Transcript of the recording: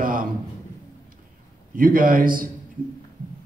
You guys.